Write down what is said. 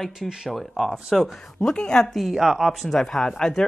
Like to show it off. So looking at the options I've had, there